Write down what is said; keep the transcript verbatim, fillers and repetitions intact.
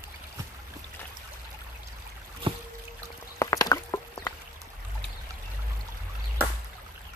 (no speech)